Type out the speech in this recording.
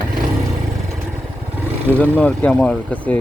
এজন্য আর কি আমার কাছে।